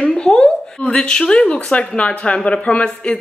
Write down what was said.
Hall. Literally looks like nighttime, but I promise